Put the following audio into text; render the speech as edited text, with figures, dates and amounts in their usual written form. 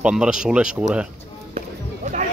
15-16 score है।